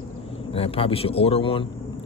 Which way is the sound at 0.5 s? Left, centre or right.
Left.